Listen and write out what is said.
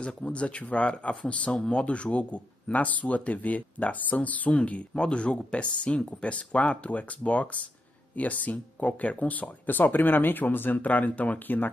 Como desativar a função modo jogo na sua TV da Samsung. Modo jogo PS5, PS4, Xbox e assim qualquer console. Pessoal, primeiramente vamos entrar então aqui na